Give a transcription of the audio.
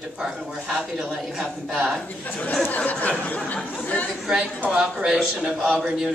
Department, we're happy to let you have them back. With the great cooperation of Auburn